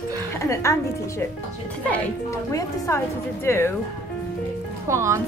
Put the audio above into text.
And an Andy t-shirt. Today, we have decided to do plants.